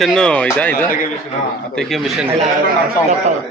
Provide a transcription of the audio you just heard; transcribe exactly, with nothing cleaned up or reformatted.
ಇದಾ ಇದು ತೆಗಿಯೋ ಮಿಷನ್.